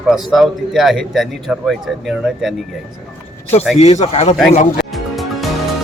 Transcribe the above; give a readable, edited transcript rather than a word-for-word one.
प्रस्ताव तिथे आहे, त्यांनी ठरवायचा, निर्णय त्यांनी घ्यायचा. सर, सीएचा कायदा पुन्हा लागू.